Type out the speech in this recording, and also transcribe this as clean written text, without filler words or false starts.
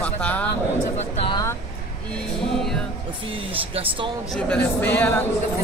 Avatar. De Avatar. E eu fiz Gaston de Bela e a Fera.